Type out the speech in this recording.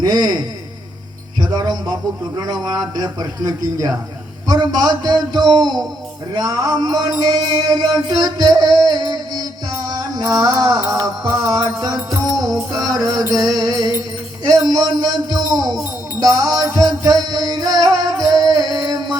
ને સદારામ બાપુ ટોટાણાવાળા બે પ્રશ્ન કીધા. પર બાત તો રામને રટ દે, ગીતાના પાઠ તું કર દે, એ મન તું દાસ થઈ રહે દે.